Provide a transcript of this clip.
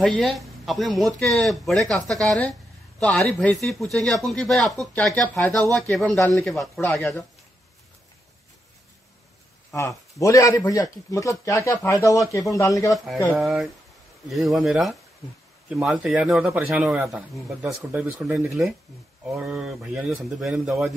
भाई है अपने मौत के बड़े काश्तकार हैं, तो आरिफ भाई से ही पूछेंगे अपन कि भाई आपको क्या क्या फायदा हुआ केबम डालने के बाद। थोड़ा आगे आ जाओ। हाँ बोले आरिफ भैया कि मतलब क्या क्या फायदा हुआ केबम डालने के बाद? फायदा यही हुआ मेरा कि माल तैयार नहीं होता, परेशान हो गया था, बस 10 कुंटल 20 कुंटल निकले और भैया ने जो संदीप भैया ने दवा दी।